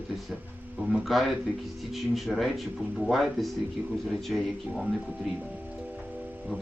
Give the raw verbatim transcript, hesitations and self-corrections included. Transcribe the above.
Вмикаєте якісь ті чи інші речі, позбуваєтеся якихось речей, які вам не потрібні.